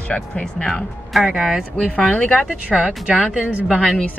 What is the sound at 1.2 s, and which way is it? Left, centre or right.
Speech, centre.